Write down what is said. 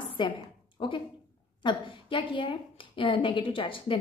Same है। Okay, अब क्या किया है, negative charge, then.